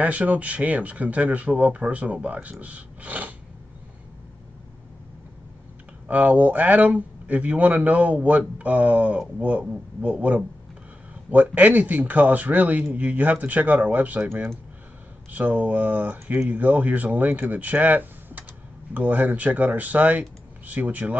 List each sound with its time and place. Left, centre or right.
0.0 s speech: centre
6.0 s speech: centre